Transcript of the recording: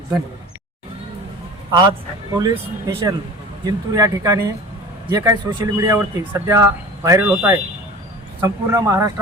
धन्यवाद. आज police station Jintur या ठिकाणी जे काही सोशल मीडियावरती सध्या व्हायरल होत आहे, संपूर्ण महाराष्ट्र.